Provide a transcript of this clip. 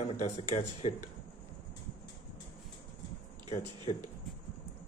It as a catch hit. Catch hit.